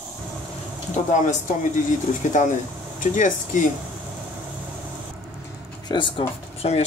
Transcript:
Dodamy 100 ml śmietany 30. Wszystko przemieszamy.